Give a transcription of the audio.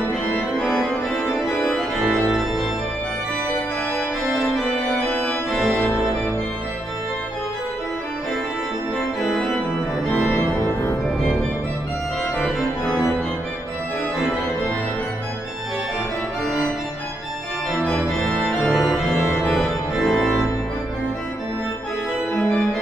(no speech)